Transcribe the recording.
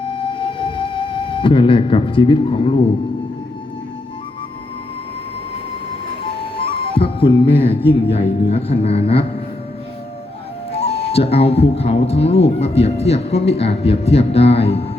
เพื่อแลกกับชีวิตของลูก พระคุณแม่ยิ่งใหญ่เหนือคณานับ จะเอาภูเขาทั้งโลกมาเปรียบเทียบก็ไม่อาจเปรียบเทียบได้